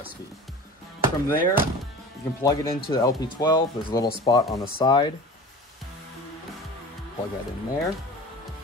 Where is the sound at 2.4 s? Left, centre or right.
Centre.